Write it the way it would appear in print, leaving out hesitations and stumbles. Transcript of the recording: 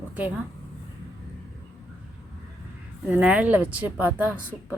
ஓகேவா? இந்த நிழலில் வச்சு பார்த்தா சூப்பராக.